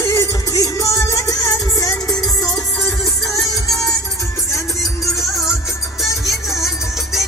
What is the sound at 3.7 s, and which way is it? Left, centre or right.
Music, left.